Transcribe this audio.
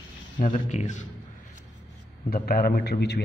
In other case, the parameter which we